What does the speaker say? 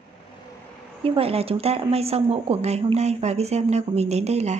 Như vậy là chúng ta đã may xong mẫu của ngày hôm nay và video hôm nay của mình đến đây là.